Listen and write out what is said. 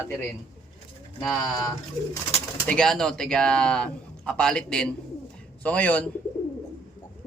Rin na tiga Apalit din. So ngayon,